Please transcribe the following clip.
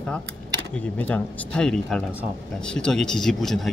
여기 매장 스타일이 달라서 약간 실적이 지지부진하게.